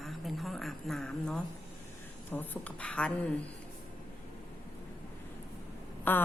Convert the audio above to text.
เป็นห้องอาบน้ำเนาะ โถสุขภัณฑ์